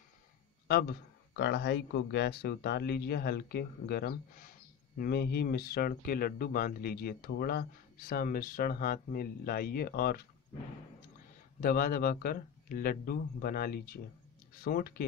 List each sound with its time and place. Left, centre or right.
0.7 s speech: left
11.6 s speech: left